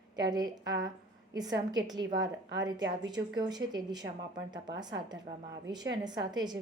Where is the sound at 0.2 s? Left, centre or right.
Centre.